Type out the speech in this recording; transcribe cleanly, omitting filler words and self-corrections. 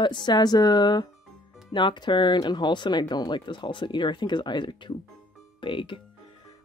Sazza, Nocturne, and Halsin. I don't like this Halsin either. I think his eyes are too big.